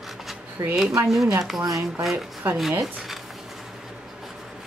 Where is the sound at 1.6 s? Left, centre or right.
Right.